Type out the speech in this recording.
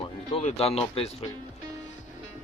Магнітоли даного пристрою.